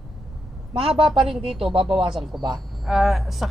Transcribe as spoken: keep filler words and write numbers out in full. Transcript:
Mahaba pa rin dito, babawasan ko ba? Ah, sa.